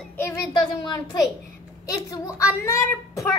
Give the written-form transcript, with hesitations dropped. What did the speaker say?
If it doesn't want to play. It's another part.